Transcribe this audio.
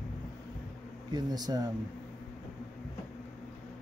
Getting this.